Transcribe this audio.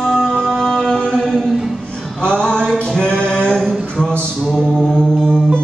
I can't cross over.